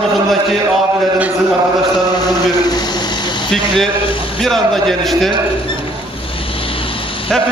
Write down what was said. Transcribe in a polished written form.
Sınıfındaki abilerimizin, arkadaşlarımızın bir fikri bir anda gelişti.